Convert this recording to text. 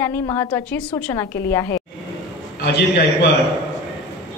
यांनी महत्त्वाची सूचना केली आहे. अजित गायकवाड.